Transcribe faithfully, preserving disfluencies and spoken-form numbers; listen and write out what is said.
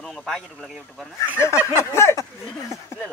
உங்க பாக்கெட்டுக்குள்ள கை விட்டு பாருங்க. இல்ல.